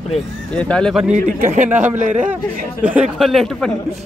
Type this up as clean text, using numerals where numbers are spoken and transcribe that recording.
ये साले पनीर टिक्का के नाम ले रहे हैं, एक प्लेट पनीर।